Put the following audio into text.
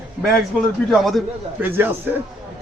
Max বলের video আমাদের পেজে আছে।